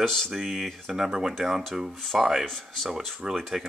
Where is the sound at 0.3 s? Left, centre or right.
Centre.